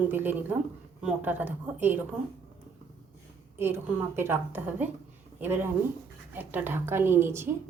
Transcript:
বেলে নিলাম। মোটাটা দেখো এইরকম এইরকম মাপে রাখতে হবে। এবারে আমি একটা ঢাকা নিয়ে নিয়েছি।